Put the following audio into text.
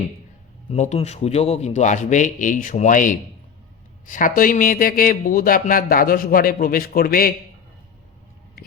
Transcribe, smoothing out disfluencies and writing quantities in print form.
নতুন সুযোগও কিন্তু আসবে এই সময়ে। 7ই মে থেকে বুধ আপনার দ্বাদশ ঘরে প্রবেশ করবে।